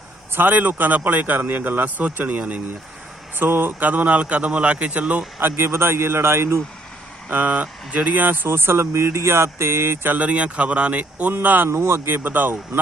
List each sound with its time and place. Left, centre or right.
0.3 s a man's voice: right
5.4 s a man's voice: right
7.2 s speech: right
10.1 s a man's voice: right
11.7 s speech: right